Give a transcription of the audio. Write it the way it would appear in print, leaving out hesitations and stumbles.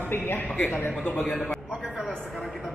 Samping ya. Oke, untuk bagian depan. Oke, fellas, sekarang kita